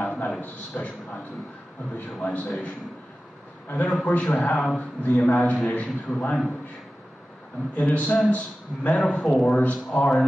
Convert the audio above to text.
Mathematics is special kinds of visualization. And then, of course, you have the imagination through language. In a sense, metaphors are in